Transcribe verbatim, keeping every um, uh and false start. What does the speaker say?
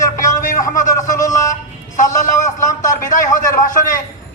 প্রিয় নবী মুহাম্মদ রাসূলুল্লাহ সাল্লাল্লাহু আলাইহি ওয়াসাল্লাম তার বিদায় হজের ভাষণে।